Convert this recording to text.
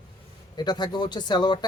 এটা থাকবে হচ্ছে সালোয়ারটা।